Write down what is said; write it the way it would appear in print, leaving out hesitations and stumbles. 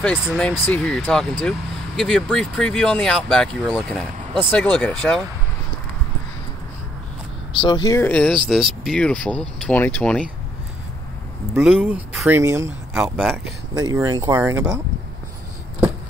Face and name, see who you're talking to. Give you a brief preview on the Outback you were looking at. Let's take a look at it, shall we? So here is this beautiful 2020 blue premium Outback that you were inquiring about.